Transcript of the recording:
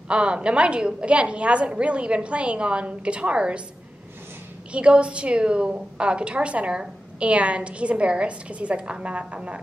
Now, mind you, again, he hasn't really been playing on guitars. He goes to Guitar Center, and he's embarrassed because he's like, I'm not.